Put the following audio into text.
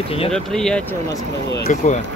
Мероприятие у нас проводится. Какое?